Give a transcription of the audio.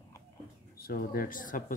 So that's suppose.